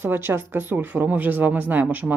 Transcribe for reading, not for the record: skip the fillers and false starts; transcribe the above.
Частка сульфуру, ми вже з вами знаємо, що